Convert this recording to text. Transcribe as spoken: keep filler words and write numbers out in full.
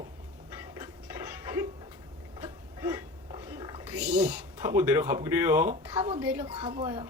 오, 타고 내려가 보기래요. 타고 내려가봐요.